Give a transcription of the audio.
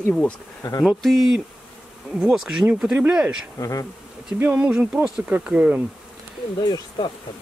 И воск. Но ты воск же не употребляешь. Тебе он нужен просто как... Ты им даешь старт.